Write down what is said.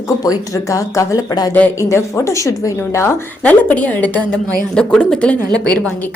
போயிட்டு இருக்கா, கவலைப்படாத. இந்த போட்டோ ஷூட் வேணும்னா நல்லபடியா எடுத்து அந்த மாயா அந்த குடும்பத்துல நல்ல பேர் வாங்கி.